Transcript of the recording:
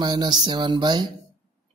Minus 7 by.